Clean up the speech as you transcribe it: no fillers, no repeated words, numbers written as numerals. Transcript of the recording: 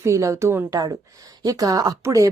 Feel అవుతూ ఉంటాడు. ఇక అప్పుడే.